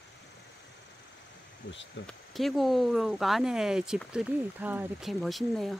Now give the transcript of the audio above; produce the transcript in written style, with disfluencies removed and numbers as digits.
멋있다. 계곡 안에 집들이 다 이렇게 멋있네요.